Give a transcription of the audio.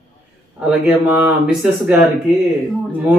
అలాగే మా మిస్సెస్ గారికి 3.